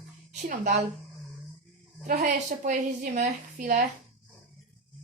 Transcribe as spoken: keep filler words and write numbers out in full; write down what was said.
Siną dal. Trochę jeszcze pojeździmy chwilę.